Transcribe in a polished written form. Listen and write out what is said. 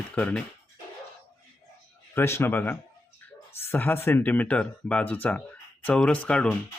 करणे. प्रश्न बघा, 6 सेंटीमीटर बाजूचा चौरस काढून.